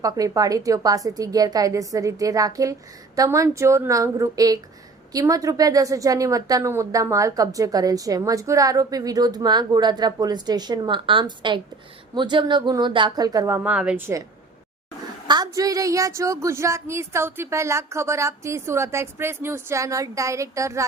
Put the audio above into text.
પકડી પાડી તેઓ પાસેથી ગેરકાયદેસર રીતે રાખેલ તમંચો નંગ 1, કિંમત રૂપિયા 10,000ની મત્તાનો મુદ્દામાલ કબજે કરેલ છે. મજકૂર આરોપી વિરોધમાં ગોડાદરા પોલીસ સ્ટેશનમાં આર્મ્સ એક્ટ મુજબનો ગુનો દાખલ કરવામાં આવેલ છે. આપ જોઈ રહ્યા છો ગુજરાતની સૌથી પહેલા ખબર આપતી Surat express news channel, director.